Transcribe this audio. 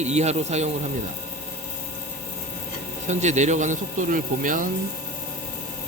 이하로 사용을 합니다. 현재 내려가는 속도를 보면.